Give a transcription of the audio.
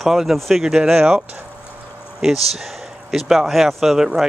Probably done figured that out. It's about half of it right.